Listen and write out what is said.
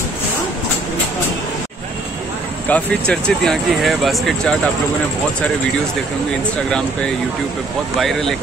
काफ़ी चर्चित यहाँ की है बास्केट चाट। आप लोगों ने बहुत सारे वीडियोस देखे होंगे इंस्टाग्राम पे, यूट्यूब पे, बहुत वायरल एक।